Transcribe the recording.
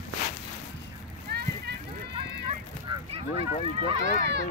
Yeah, you brought your jump rope?